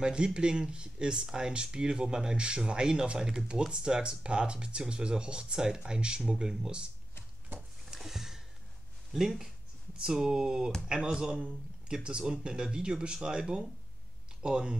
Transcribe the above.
Mein Liebling ist ein Spiel, wo man ein Schwein auf eine Geburtstagsparty bzw. Hochzeit einschmuggeln muss. Link zu Amazon gibt es unten in der Videobeschreibung. Und